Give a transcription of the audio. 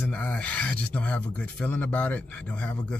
And I just don't have a good feeling about it. I don't have a good